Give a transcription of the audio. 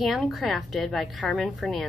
Handcrafted by Carmen Fernandez.